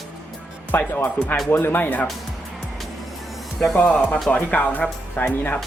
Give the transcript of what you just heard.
ไฟจะออกสู่ high volt หรือไม่นะครับ แล้วก็มาต่อที่กาวนะครับ สายนี้นะครับ